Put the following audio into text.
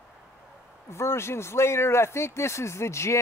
Versions later, I think this is the